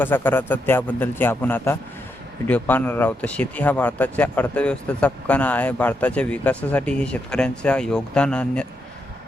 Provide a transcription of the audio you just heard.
कसा करायचा त्याबद्दलचे आपण आता व्हिडिओ पाहणार आहोत. तर शेती हा भारताच्या अर्थव्यवस्थेचा कणा आहे. भारताच्या विकासासाठी हे शेतकऱ्यांचं योगदान अन्य.